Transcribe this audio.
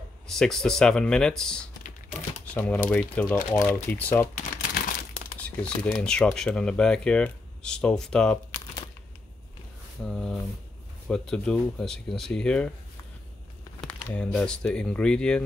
6 to 7 minutes. So I'm gonna wait till the oil heats up. As you can see the instruction on the back here, stovetop, what to do, as you can see here, and that's the ingredient.